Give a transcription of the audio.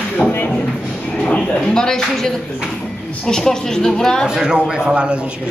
Embora eu seja com as costas dobradas. Vocês não ouvem falar nas iscas.